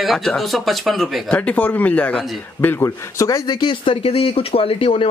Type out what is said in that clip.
अच्छा, 255 रुपए का। 34 भी मिल जाएगा। हाँ जी। बिल्कुल। सो गाइस देखिए इस तरीके से ये कुछ क्वालिटी होने।